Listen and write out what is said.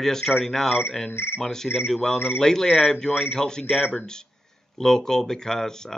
Just starting out and want to see them do well. And then lately I've joined Tulsi Gabbard's local because